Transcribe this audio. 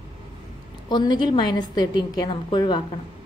ഒന്നുകിൽ -13k നമുക്ക് ഒഴിവാക്കണം.